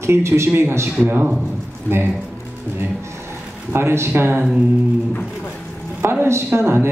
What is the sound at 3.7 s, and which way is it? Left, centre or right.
Speech, right.